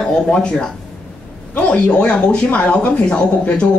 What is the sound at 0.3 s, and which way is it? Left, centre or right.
Speech, centre.